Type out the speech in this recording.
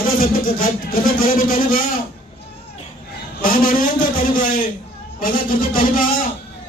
माझा कर्जत खालापूर तालुका महामानवांचा तालुका आहे. माझा कर्जत तालुका.